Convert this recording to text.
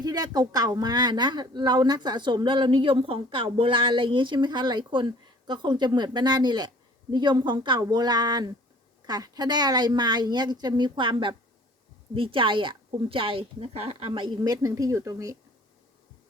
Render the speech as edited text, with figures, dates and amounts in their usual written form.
ที่ได้เก่าๆมานะ เรานักสะสมแล้วเรานิยมของเก่าโบราณอะไรอย่างงี้ใช่ไหมคะหลายคนก็คงจะเหมือนป้านานี่แหละ นิยมของเก่าโบราณค่ะ ถ้าได้อะไรมาอย่างเงี้ยจะมีความแบบ ดีใจอะภูมิใจนะคะเอามาอีกเม็ดหนึ่งที่อยู่ตรงนี้